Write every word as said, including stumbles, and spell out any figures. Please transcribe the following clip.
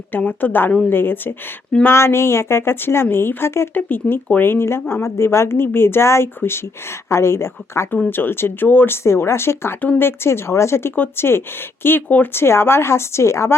আমার তো দারুণ লেগেছে। মা নেই, একা একা ছিলাম, এই ফাঁকে একটা পিকনিক করেই নিলাম। আমার দেবাগ্নি বেজায় খুশি। আর এই দেখো কার্টুন চলছে জোরসে, ওরা সে কার্টুন দেখছে, ঝগড়াঝাটি করছে, কি করছে, আবার হাসছে, আবার।